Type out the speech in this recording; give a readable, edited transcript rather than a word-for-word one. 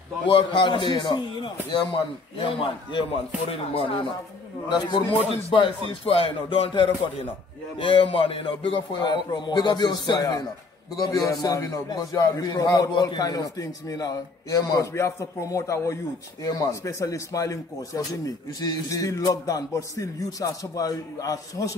Work hard, you know. Yeah, man. Yeah, man. Yeah, man. For real, man, you know. That's promoted by Ceasefire, you know. Don't Record, you know. Yeah, man, you know. Big up yourself, you know. Big up yourself, you know, because you are doing hard work, all kind of things, you know. Yeah, man. Because we have to promote our youth. Yeah, man. Especially Smiling Coast, you see me? You see, you see. Still lockdown, but still youths are surviving, are hustling.